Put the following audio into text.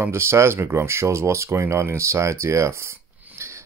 The seismogram shows what's going on inside the earth.